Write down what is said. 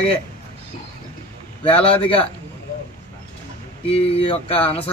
అలాగే వేలాదిగా ఈ యొక్క.